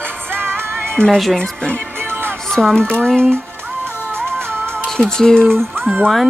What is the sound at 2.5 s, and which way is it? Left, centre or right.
Speech, centre.